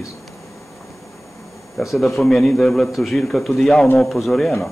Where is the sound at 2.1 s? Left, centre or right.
Centre.